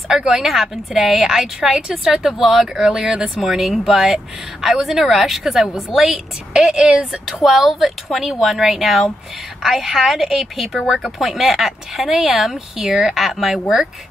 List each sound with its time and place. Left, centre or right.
0.2 s a woman's voice: centre
7.2 s a woman's voice: centre